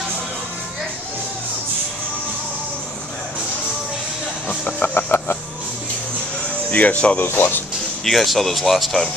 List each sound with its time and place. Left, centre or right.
4.5 s speech: left
4.8 s music: left
6.7 s speech: left
7.2 s speech: left
8.0 s speech: centre